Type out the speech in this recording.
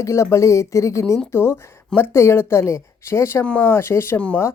ಬಾಗಿಲ ಬಳಿ ತಿರುಗಿ ನಿಂತು ಮತ್ತೆ ಹೇಳುತ್ತಾನೆ, ಶೇಷಮ್ಮ ಶೇಷಮ್ಮ.